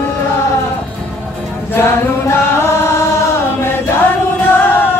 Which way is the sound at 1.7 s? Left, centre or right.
Left.